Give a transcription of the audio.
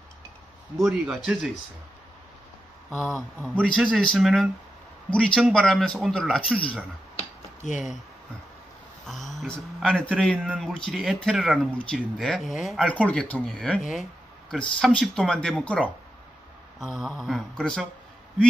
머리가 젖어 있어요. 머리 젖어 있으면은 물이 증발하면서 온도를 낮춰주잖아. 예. 아. 그래서 안에 들어있는 물질이 에테르라는 물질인데 예. 알코올 계통이에요. 예. 그래서 30도만 되면 끓어. 아. 그래서.